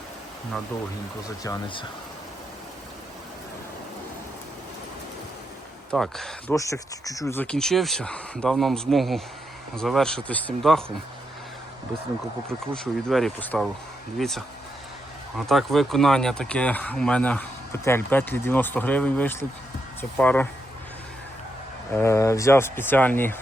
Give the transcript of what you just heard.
Надовгенько затягнеться. Так, дощик чуть-чуть закінчився, дав нам змогу завершити з цим дахом. Бистренько поприкручував і двері поставив. Дивіться. А так виконання таке у мене петель. Петлі 90 гривень вийшли, ця пара. Взяв спеціальні.